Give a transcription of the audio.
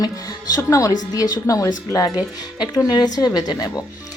শুকনো মরিচ দিয়ে শুকনো মরিচগুলো আগে একটু নেড়ে ছেড়ে ভেজে নেব।